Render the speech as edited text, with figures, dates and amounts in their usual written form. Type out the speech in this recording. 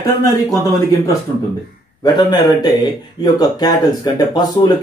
Veterinary కొంతమందికి interest ఉంటుంది. Veterinary అంటే ఈ యొక్క క్యాటిల్స్ కంటే పశువులకి.